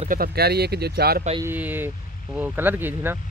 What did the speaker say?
बरकत अब कह रही है कि जो चारपाई वो कलर की थी ना।